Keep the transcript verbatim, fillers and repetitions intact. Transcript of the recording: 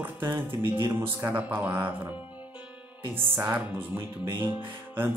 Importante medirmos cada palavra, pensarmos muito bem antes.